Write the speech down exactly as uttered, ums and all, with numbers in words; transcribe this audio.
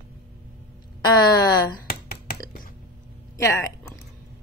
Uh, yeah.